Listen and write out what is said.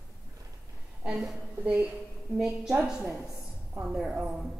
And they make judgments on their own.